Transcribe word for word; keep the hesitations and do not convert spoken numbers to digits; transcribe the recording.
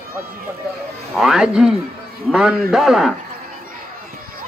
Aji Mandala.